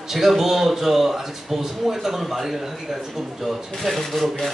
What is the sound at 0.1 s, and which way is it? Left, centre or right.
Speech, centre.